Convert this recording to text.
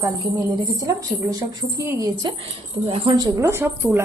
কালকে মেলে রেখেছিলাম, সেগুলো সব শুকিয়ে গিয়েছে, তো এখন সেগুলো সব তোলা।